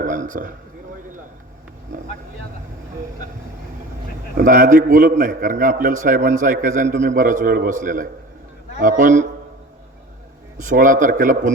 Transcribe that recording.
साहेबांचा. आता अधिक बोलत नाही, कारण का आपल्याला साहेबांचं ऐकायचं आणि तुम्ही बराच वेळ बसलेला आहे. आपण 16 तारखेला पुन्हा.